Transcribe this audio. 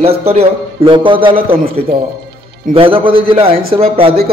ଜିଲ୍ଲାସ୍ତରୀୟ ଲୋକ ଅଦାଲତ ଅନୁଷ୍ଠିତ। ଗଜପତି ଜିଲ୍ଲା ଆଇନ ସେବା ପ୍ରାଧିକରଣ।